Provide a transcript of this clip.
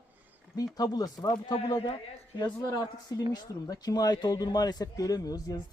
Bir tabulası var. Bu tabulada yazılar artık silinmiş durumda. Kime ait olduğunu maalesef göremiyoruz. Yazı